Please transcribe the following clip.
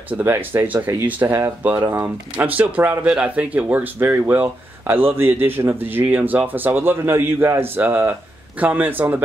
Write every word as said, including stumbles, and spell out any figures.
To the backstage like I used to have, but um, I'm still proud of it. I think it works very well. I love the addition of the G M's office. I would love to know you guys' uh, comments on the